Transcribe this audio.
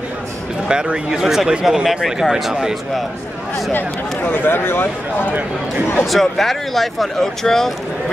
Is the battery user Looks like we've got a memory card slot as well. So, the battery life? So battery life on Oaktrail,